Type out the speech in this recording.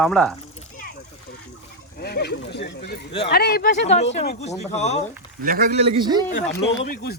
আমরা। আরে এই পাশে দর্শক। লেখাগুলো লিখিস নি? हम लोगों को भी कुछ।